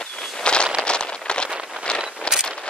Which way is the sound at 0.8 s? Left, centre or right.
Left.